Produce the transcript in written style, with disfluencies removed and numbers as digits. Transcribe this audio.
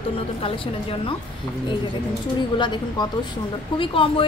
নতুন নতুন কালেকশনের জন্য। এই যে দেখুন চুড়িগুলো দেখুন কত সুন্দর, খুবই কম।